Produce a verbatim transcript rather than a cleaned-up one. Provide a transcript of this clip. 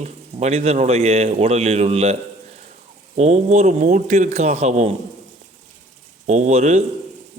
மனிதனுடைய உடலில் உள்ள ஒவ்வொரு மூட்டிற்காகவும் ஒவ்வொரு.